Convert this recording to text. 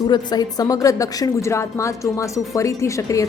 સુરત સહિત સમગ્ર દક્ષિણ ગુજરાતમાં ચોમાસું ફરીથી સક્રિય.